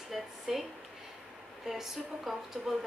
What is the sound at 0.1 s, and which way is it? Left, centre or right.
Speech, centre.